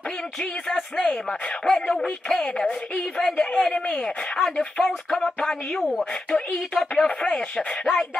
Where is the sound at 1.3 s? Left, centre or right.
Centre.